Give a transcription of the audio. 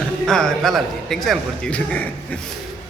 ಹಾಂ, ದಾಲ ಟೆನ್ಷನ್ ಕೊಡ್ತೀವಿ.